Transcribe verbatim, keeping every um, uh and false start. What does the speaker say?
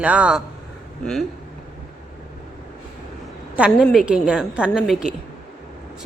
ம் தன்னம்பிக்கைங்க, தன்னம்பிக்கை.